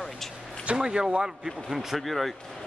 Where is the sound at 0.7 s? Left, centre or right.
Centre.